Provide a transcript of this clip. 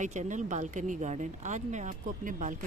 Channel balcony garden. आज मैं आपको अपने बालकनी।